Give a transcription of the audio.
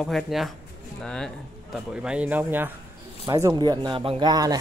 Hết nhá. Đấy, toàn bộ máy inox nhá. Máy dùng điện là bằng ga này.